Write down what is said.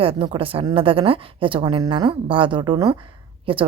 ಅದನ್ನು ಕೂಡ ಸಣ್ಣದಾಗನ ಹೆಚ್ಕೊಂಡೇನಿ ನಾನು, ಭಾಳ ದೊಡ್ಡನು.